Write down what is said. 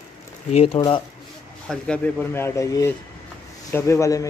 ये थोड़ा हल्का पेपर मैट है, ये डब्बे वाले में।